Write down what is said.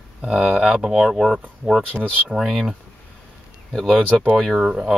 Album artwork works on the screen. It loads up all your